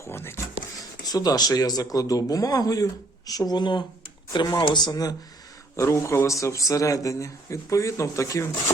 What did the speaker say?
Коник. Сюди ще я закладу бумагою, щоб воно трималося, не рухалося всередині. Відповідно, в таким.